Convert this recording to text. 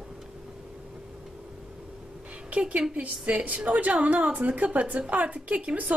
Kekim pişti. Şimdi ocağımın altını kapatıp artık kekimi